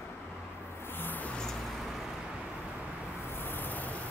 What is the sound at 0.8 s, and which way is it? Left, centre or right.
Music, left.